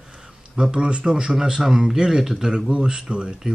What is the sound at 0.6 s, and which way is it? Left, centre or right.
Speech, right.